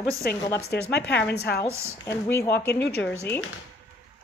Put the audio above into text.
Was single upstairs, my parents' house in Weehawken, New Jersey.